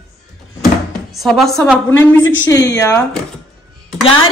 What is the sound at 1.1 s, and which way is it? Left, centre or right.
Speech, centre.